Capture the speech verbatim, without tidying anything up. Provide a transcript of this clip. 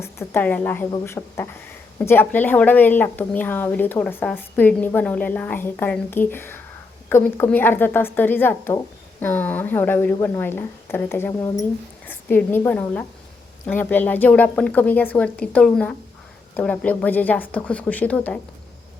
मस्त तळलेला आहे, बघू शकता. म्हणजे आपल्याला एवढा वेळ लागतो. मी हा व्हिडिओ थोडासा स्पीडनी बनवलेला आहे, कारण की कमीत कमी अर्धा तास तरी जातो एवढा व्हिडिओ बनवायला, तर त्याच्यामुळं मी स्पीडनी बनवला. आणि आपल्याला जेवढं आपण कमी गॅसवरती तळू ना तेवढं आपले भजे जास्त खुसखुशीत होत आहेत.